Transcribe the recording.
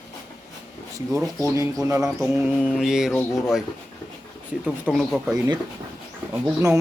Siguro kunin ko na lang tong yero guro ay. Si ito itong nagpapainit. Ang bugnaw.